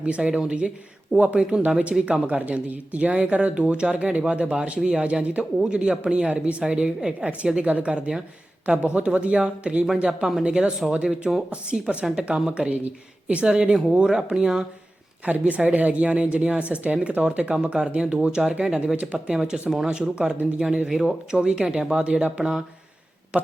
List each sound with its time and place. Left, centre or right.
0.0 s speech: right
1.1 s speech: right
1.4 s speech: centre
15.2 s speech: right